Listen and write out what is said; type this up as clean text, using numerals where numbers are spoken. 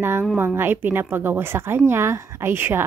Ng mga ipinapagawa sa kanya ay siya.